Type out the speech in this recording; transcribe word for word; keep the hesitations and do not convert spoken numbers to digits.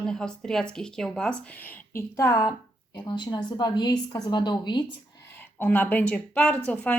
Austriackich kiełbas. I ta, jak ona się nazywa, wiejska z Wadowic, ona będzie bardzo fajna.